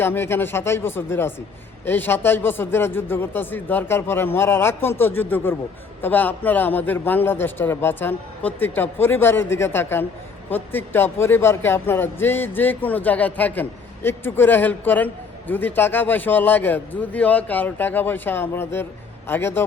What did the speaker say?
আমি এখানে 27 বছর ধরে আছি। এই 27 বছর ধরে যুদ্ধ করতেছি, দরকার পড়ে মরার আগ পর্যন্ত যুদ্ধ করব। তবে আপনারা আমাদের বাংলাদেশটারে বাঁচান, প্রত্যেকটা পরিবারের দিকে তাকান, প্রত্যেকটা পরিবারকে আপনারা যেই যে কোনো জায়গায় থাকেন একটু করে হেল্প করেন। যদি টাকা পয়সা লাগে, যদি হয় কারো টাকা পয়সা আমাদের আগে তো।